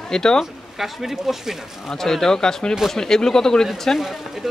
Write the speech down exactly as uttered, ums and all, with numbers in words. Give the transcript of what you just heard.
এটাও কাশ্মীরি পশমিনা। আচ্ছা, এটাও কাশ্মীরি পশমিনা। এগুলো কত করে দিচ্ছেন?